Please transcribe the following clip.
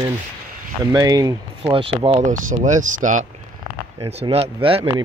The main flush of all those Celeste stopped, and so not that many